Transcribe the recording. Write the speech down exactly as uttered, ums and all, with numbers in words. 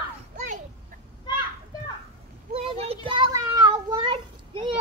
Wait. Stop. Stop. Let me go out. One, two.